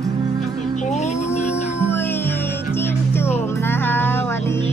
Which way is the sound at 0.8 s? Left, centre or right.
Centre.